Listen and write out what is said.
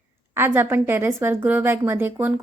आज आपण टेरेसवर ग्रो बॅगमध्ये कोण.